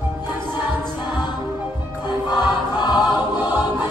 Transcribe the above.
杨香枪，快发。